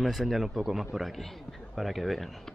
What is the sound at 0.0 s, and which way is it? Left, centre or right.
Speech, centre.